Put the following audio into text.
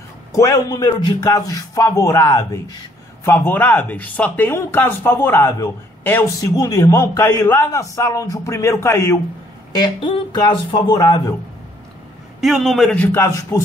Qual é o número de casos favoráveis? Favoráveis? Só tem um caso favorável. É o segundo irmão cair lá na sala onde o primeiro caiu. É um caso favorável. E o número de casos